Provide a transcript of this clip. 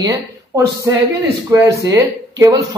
है और 7 स्क्वायर से केवल।